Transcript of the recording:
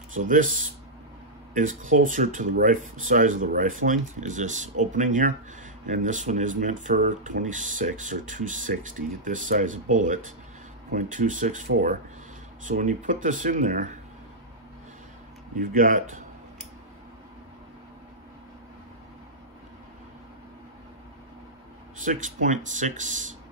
So this is closer to the size of the rifling, is this opening here. And this one is meant for 26 or 260, this size of bullet, 0.264. So when you put this in there, you've got 6.6.